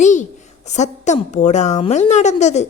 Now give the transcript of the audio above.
சத்தம் போடாமல் நடந்தது.